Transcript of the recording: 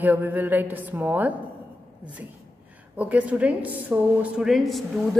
Here we will write a small z. Okay students, so students, do the